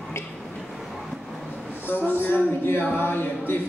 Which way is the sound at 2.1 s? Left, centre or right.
Left.